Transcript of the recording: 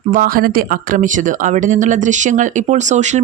വാഹനത്തെ ആക്രമിച്ചത്. അവിടെ നിന്നുള്ള ദൃശ്യങ്ങൾ ഇപ്പോൾ സോഷ്യൽ